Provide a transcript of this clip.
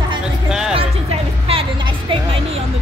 It's padded. Conscience that it was padded, and I scraped my knee on the